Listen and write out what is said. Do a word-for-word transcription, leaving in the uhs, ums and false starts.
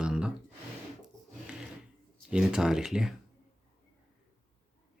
Yeni tarihli.